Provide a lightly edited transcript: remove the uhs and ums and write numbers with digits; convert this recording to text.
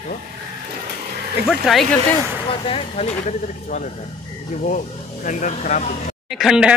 एक बार ट्राई करते हैं। खिंचवाते हैं, खाली इधर इधर खिंचवा लेते हैं क्योंकि वो खंडर खराब दिखता है। खंडहर।